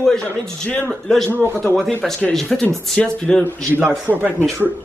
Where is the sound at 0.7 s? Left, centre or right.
Left.